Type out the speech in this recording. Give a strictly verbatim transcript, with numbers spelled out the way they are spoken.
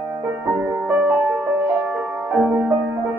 (no speech)